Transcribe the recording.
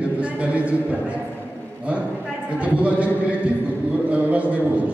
Это столица танца. А? Это был один коллектив, разный возраст.